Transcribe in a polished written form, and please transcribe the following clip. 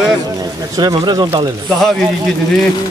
Süleyman, biraz onu dal elə. Daha bir igidini.